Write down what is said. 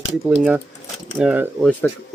Кріплення ось так.